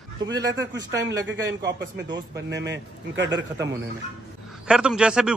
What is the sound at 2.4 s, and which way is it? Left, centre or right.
Speech, right.